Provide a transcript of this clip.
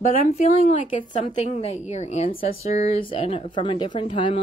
But I'm feeling like it's something that your ancestors and from a different timeline.